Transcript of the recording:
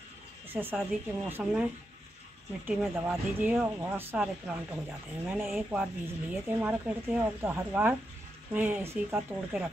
इसे सर्दी के मौसम में मिट्टी में दबा दीजिए और बहुत सारे प्लांट हो जाते हैं। मैंने एक बार बीज लिए थे मार्केट से, अब तो हर बार मैं इसी का तोड़ के रख।